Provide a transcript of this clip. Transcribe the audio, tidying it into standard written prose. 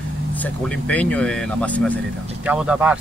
Con l'impegno e la massima serietà. Mettiamo da parte.